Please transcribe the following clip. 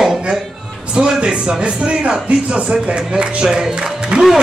Studentessa mestrina, 17enne, c'è lui.